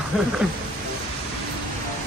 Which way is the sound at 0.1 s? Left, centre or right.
Centre.